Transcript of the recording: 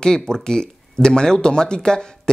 qué? Porque de manera automática te